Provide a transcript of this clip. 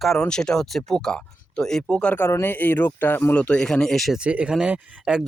কারণ সেটা হচ্ছে পোকা। তো এই পোকার কারণে এই রোগটা মূলত এখানে এসেছে। এখানে এক।